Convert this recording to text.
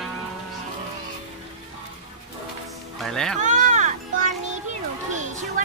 ไปแล้ว พ่อตอนนี้ที่หนูขี่ชื่อว่า